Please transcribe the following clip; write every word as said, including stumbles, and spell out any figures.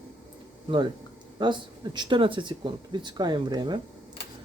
нуль. Раз. чотирнадцять секунд. Відсікаємо время.